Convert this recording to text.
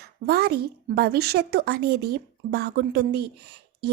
వారి భవిష్యత్తు అనేది బాగుంటుంది.